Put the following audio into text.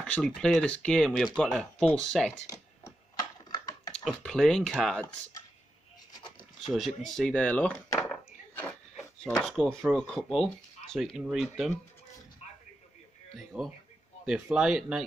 Actually play this game, we have got a full set of playing cards. So as you can see there, look. So I'll just go through a couple so you can read them. There you go. They fly at night.